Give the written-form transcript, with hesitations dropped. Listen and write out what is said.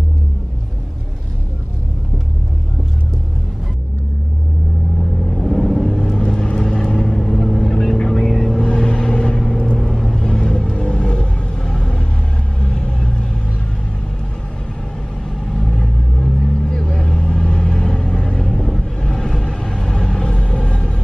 Do it.